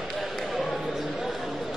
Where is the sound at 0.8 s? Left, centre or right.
Centre.